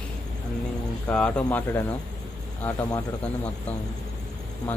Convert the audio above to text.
అన్నీ ఇంకా ఆటో మాట్లాడాను. ఆటో మాట్లాడుకొని మొత్తం.